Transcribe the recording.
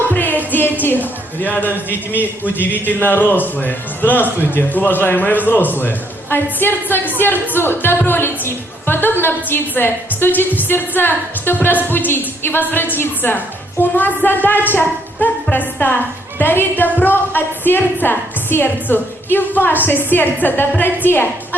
Добрые дети. Рядом с детьми удивительно рослые. Здравствуйте, уважаемые взрослые. От сердца к сердцу добро летит, подобно птице, стучит в сердца, чтоб разбудить и возвратиться. У нас задача так проста – дарить добро от сердца к сердцу и в ваше сердце доброте.